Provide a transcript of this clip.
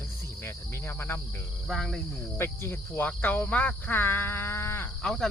จั่งซี้แม่ ฉันมีแนวมานำเหนอ วางในหนู ไปเกณฑ์ผัวเก่ามาค่ะ เอาแต่